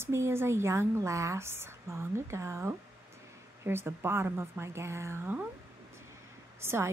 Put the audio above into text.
Me as a young lass long ago. Here's the bottom of my gown. So I